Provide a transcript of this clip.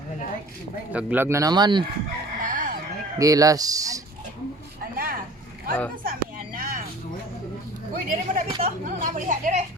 Laglag na naman. Gilas. Ana. Ano sa mi ana? Uy, dire mo na bito. Ano na mo diha dire?